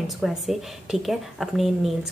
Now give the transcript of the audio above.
को ऐसे, ठीक है, अपने नेल्स।